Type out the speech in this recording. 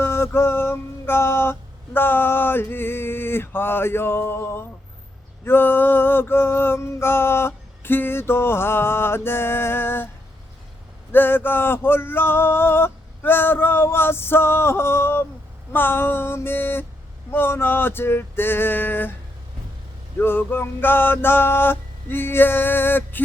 누군가 날 위하여 누군가 기도하네. 내가 홀로 외로워서 마음이 무너질 때 누군가 나 위해.